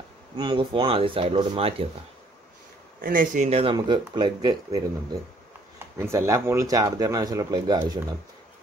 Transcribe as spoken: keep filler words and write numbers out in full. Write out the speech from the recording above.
അപ്പം നമുക്ക് ഫോൺ ആദ്യം സൈഡിലോട്ട് മാറ്റി വെക്കാം. അതിന് ശേഷം ഇതിന്റെ നമുക്ക് പ്ലഗ് വരുന്നുണ്ട്. മീൻസ് എല്ലാ ഫോണിലും ചാർജറിന് ആവശ്യമുള്ള പ്ലഗ് ആവശ്യമുണ്ടാകും.